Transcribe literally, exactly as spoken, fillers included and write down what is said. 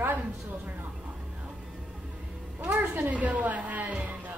Driving skills are not mine, though. We're just gonna go ahead and uh,